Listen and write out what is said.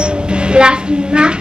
La.